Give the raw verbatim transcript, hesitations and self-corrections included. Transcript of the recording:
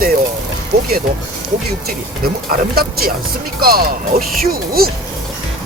보기에도 고기 육질이 너무 아름답지 않습니까? 어휴.